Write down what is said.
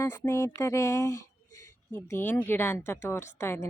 ಸ್ನೇಹಿತರೆ, ಇದೇನು ಗಿಡ ಅಂತ ತೋರಿಸ್ತಾ ಇದ್ದೀನಿ.